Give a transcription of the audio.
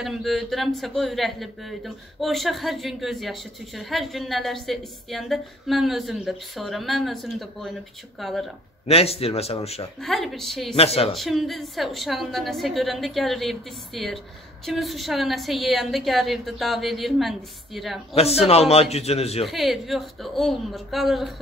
Böyüdürəmsə, qoy ürəkli böyüdüm. O uşaq hər gün göz yaşı tökür. Hər gün nələrsə istəyəndə mənim özüm də pis oluram, mənim özüm də boynu büküb qalıram. Nə istəyir məsələn uşaq? Hər bir şey istəyir. Məsələn? Kimdirsə uşağında nəsə görəndə gəlir evdə istəyir. Kiminsə uşağı nəsə yeyəndə gəlir evdə dava eləyir, mən də istəyirəm. Və sizin almağa gücünüz yox. Xeyr, yoxdur, olmur. Qalırıq.